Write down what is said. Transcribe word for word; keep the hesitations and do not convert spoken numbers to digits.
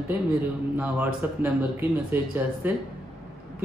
అంటే మీరు నా వాట్సాప్ నెంబర్కి మెసేజ్ చేస్తే.